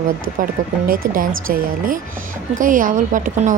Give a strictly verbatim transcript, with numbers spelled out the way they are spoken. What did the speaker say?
వద్దు, పట్టుకోకుండా అయితే డ్యాన్స్ చేయాలి. ఇంకా ఈ ఆవులు పట్టుకున్న.